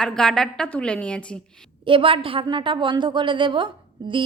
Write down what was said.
আর গার্ডারটা তুলে নিয়েছি। এবার ঢাকনাটা বন্ধ করে দেব। দিয়ে।